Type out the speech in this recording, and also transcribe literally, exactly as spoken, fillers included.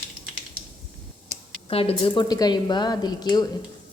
കടുക് പൊട്ടിക്കഴിയുമ്പോൾ അതിലേക്ക്.